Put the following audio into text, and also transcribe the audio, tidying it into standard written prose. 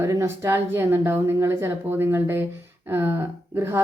ഒരു നൊസ്റ്റാൾജിയ എന്നുണ്ടാവും. നിങ്ങൾ ചിലപ്പോൾ നിങ്ങളുടെ ഗൃഹ